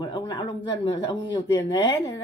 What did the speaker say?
Một ông lão nông dân mà ông nhiều tiền thế.